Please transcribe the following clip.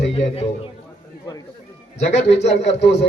થઈ જાય તો જગત વિચાર કરતું હશે.